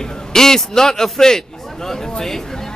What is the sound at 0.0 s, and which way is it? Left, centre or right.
A man's voice, centre.